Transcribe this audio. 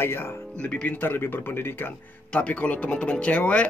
Lebih pintar, lebih berpendidikan. Tapi kalau teman-teman cewek,